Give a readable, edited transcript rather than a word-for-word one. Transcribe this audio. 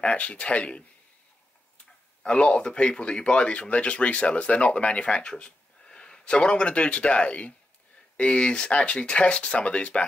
Actually tell you. A lot of the people that you buy these from, they're just resellers, they're not the manufacturers. So what I'm going to do today is actually test some of these batteries.